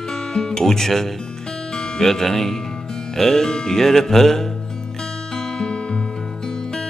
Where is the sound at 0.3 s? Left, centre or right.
Centre.